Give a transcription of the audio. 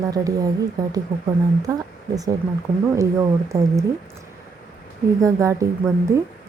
ರೆಡಿಯಾಗಿ ಘಾಟಿಗೆ ಹೋಗೋಣ ಅಂತ ಡಿಸೈಡ್ ಮಾಡಿಕೊಂಡು ಈಗ ಹೊರಡ್ತಾ ಇದ್ದೀರಿ. ಈಗ ಘಾಟಿಗೆ ಬಂದು.